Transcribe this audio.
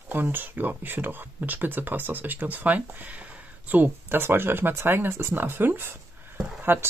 Und ja, ich finde auch mit Spitze passt das echt ganz fein. So, das wollte ich euch mal zeigen. Das ist ein A5. Hat